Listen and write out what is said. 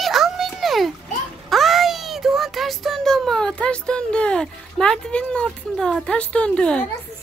Alma eline. Ay Doğan ters döndü ama. Ters döndü. Merdivenin altında. Ters döndü.